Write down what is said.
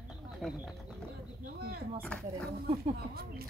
तमाशा करेगा।